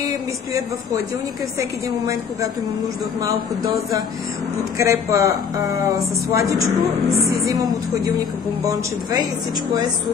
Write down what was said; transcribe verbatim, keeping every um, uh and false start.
Ми стоят в хладилника и всеки един момент, когато имам нужда от малко доза подкрепа а, със сладичко, си взимам от хладилника бомбонче две и всичко е супер.